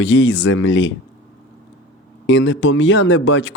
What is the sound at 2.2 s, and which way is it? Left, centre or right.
Speech, left.